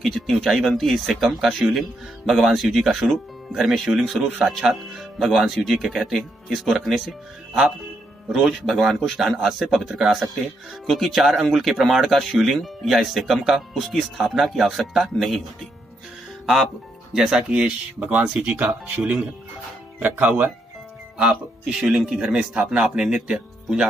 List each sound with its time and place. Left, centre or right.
0.0 s speech: centre
17.1 s speech: centre
17.4 s speech: centre
17.9 s speech: right
18.2 s speech: centre
20.0 s speech: right
21.2 s speech: centre